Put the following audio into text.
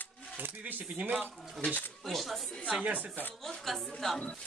Вище підніми. Вище. О, Вийшла сита. Це я сита. Солодка сита.